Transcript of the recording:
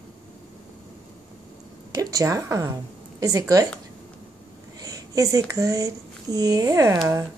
Good job. Is it good? Is it good? Yeah.